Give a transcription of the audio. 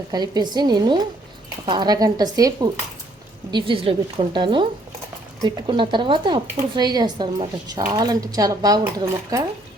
కలిపేసి నేను ఒక అరగంట సేపు డీప్ ఫ్రిడ్జ్లో పెట్టుకుంటాను. పెట్టుకున్న తర్వాత అప్పుడు ఫ్రై చేస్తాను అనమాట. చాలా అంటే చాలా బాగుంటుంది ముక్క.